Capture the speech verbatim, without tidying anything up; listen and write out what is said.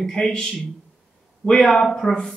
Communication. We are